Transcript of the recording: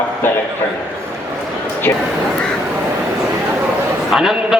Lakshman. Anantha.